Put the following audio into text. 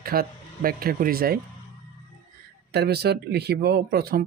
ব্যাখ্যা কৰি যায়। তাৰপিছত লিখিব প্ৰথম।